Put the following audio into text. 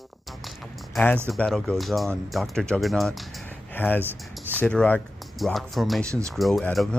As the battle goes on, Dr. Juggernaut has Cyttorak rock formations grow out of